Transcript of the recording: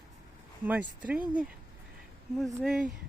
Майстрині музей.